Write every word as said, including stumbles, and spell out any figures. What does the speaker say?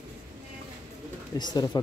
इस तरफ।